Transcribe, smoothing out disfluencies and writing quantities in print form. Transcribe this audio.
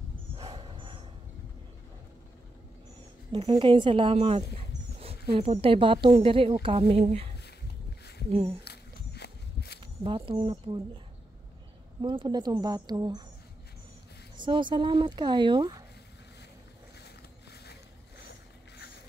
Daghan kayong salamat. Naa pod tay batong diri o kaming. Batong na pod. Muna pod na tong batong. So, salamat kayo.